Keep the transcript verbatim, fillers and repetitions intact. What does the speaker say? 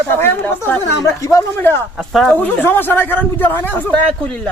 ভাই, এমন করতেছেন, আমরা কি ভাবলাম এটা? আস্তাগফিরুল্লাহ। হুজুর, সমস্যা নাই, কারণ বুঝাল হয় না হুজুর। আস্তাগফিরুল্লাহ।